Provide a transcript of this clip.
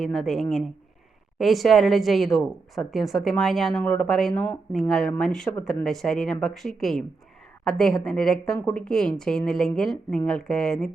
എങ്ങനെ? യേശു അരുളി ചെയ്തു, സത്യം സത്യമായി ഞാൻ നിങ്ങളോട് പറയുന്നു, നിങ്ങൾ മനുഷ്യപുത്രന്റെ ശരീരം ഭക്ഷിക്കുകയും അദ്ദേഹത്തിന്റെ രക്തം കുടിക്കുകയും ചെയ്യുന്നില്ലെങ്കിൽ നിങ്ങൾക്ക്.